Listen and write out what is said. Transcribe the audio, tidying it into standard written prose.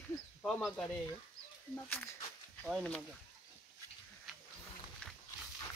Mpawo magala eyo. Waine magala.